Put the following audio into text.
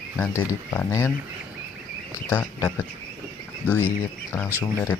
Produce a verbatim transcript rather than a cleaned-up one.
Nanti dipanen kita dapat duit langsung dari.